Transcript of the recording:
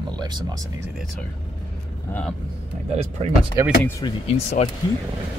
On the left, so nice and easy there too. That is pretty much everything through the inside here.